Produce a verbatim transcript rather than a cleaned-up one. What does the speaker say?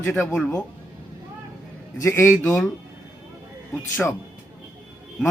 যেটা বলবো যে এই দোল উৎসব।